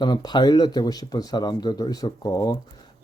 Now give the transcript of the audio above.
또는 파일럿 되고 싶은 사람들도 있었고.